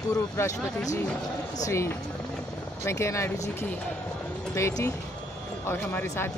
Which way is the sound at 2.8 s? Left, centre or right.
Left.